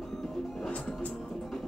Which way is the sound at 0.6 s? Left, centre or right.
Left.